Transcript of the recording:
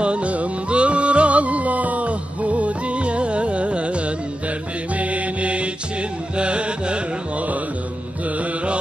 Dermanımdır Allahu diyen, derdimin içinde dermanımdır.